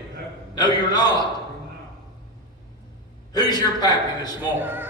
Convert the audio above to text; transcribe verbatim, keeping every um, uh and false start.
No, you're not. Who's your pappy this morning?